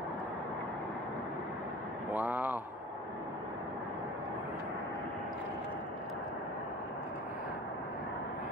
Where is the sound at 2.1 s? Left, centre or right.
Centre.